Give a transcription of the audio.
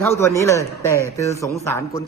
เท่าตัวนี้เลย แต่เธอสงสารคน